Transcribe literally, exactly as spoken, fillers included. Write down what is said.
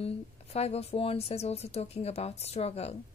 Five of Wands is also talking about struggle.